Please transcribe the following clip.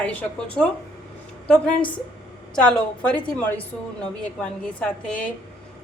ખાઈ શકો છો. તો ફ્રેન્ડ્સ, ચાલો ફરીથી મળીશું નવી એક વાનગી સાથે.